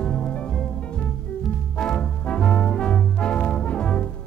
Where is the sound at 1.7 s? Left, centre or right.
Left.